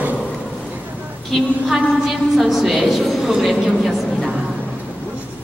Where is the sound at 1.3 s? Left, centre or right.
Centre.